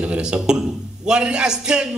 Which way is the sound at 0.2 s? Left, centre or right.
Centre.